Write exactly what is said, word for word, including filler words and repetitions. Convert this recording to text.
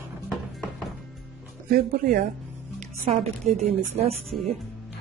Ve buraya sabitlediğimiz lastiği.